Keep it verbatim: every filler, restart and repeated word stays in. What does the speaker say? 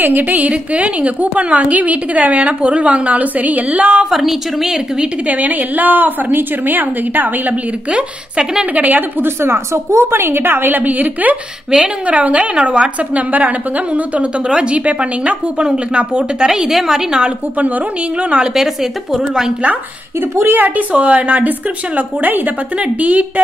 எங்கிட்ட இருக்கு. நீங்க கூப்பன் வாங்கி வீட்டுக்கு தேவையான பொருள் வாங்கினாலும் சரி, எல்லா ஃபர்னிச்சருமே இருக்கு. வீட்டுக்கு தேவையான எல்லா ஃபர்னிச்சருமே அவங்க கிட்ட அவைலபிள் இருக்கு. செகண்ட் ஹேண்ட் கிடையாது, புதுசு தான். ஸோ கூப்பன் எங்கிட்ட அவைலபிள் இருக்கு. வேணுங்கிறவங்க என்னோட வாட்ஸ்அப் நம்பர் அனுப்புங்க. முன்னூத்தி தொண்ணூத்தொம்பது ரூபா ஜிபே பண்ணீங்கன்னா கூப்பன் உங்களுக்கு நான் போட்டு தரேன். இதே மாதிரி நாலு கூப்பன் வரும். நீங்களும் நாலு பேரை சேர்த்து பொருள் வாங்கிக்கலாம். இது புரியாட்டி ஸோ நான் டிஸ்கிரிப்ஷன்ல கூட இதை பத்தின டீட்டெயில்.